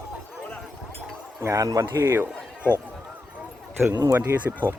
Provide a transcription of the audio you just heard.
งานวันที่ 6 ถึงวันที่ 16